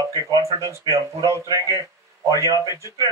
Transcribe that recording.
आपके कॉन्फिडेंस पे हम पूरा उतरेंगे और यहाँ पे जितने।